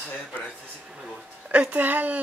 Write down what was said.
Pero este sí que me gusta. Este es el.